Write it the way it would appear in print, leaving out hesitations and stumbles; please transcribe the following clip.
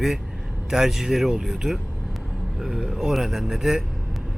Tercihleri oluyordu. O nedenle de.